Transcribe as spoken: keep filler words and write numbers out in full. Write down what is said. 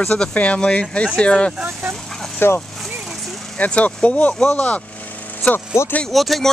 Of the family. Hey, Sierra. So, and so, well, we'll, we'll uh, so we'll take we'll take more.